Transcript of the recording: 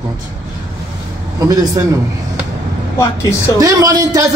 God. Mommy, they send no. What is so? The morning.